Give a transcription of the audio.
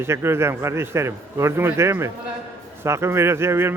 Teşekkür ederim kardeşlerim. Gördünüz değil mi? Sakın veresiye vermeyin.